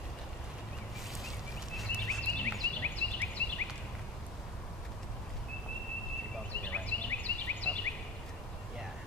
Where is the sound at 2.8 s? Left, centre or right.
Left.